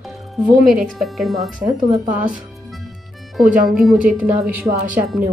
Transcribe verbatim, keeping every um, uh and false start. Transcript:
वो मेरे expected marks हैं, तो मैं पास हो जाऊंगी, मुझे इतना विश्वास है अपने।